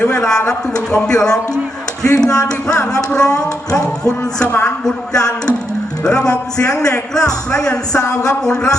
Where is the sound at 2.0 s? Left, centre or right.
Left.